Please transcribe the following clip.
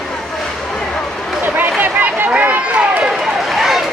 Go, Brad, go, Brad, go, Brad.